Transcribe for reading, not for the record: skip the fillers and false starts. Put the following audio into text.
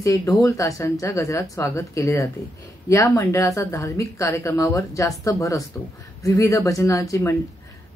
ढोल ताशांच्या गजरात स्वागत केले जाते. या मंडळाचा धार्मिक कार्यक्रमावर जास्त भर असतो. विविध भजनाची.